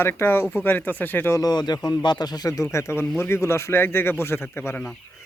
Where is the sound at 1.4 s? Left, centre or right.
Left.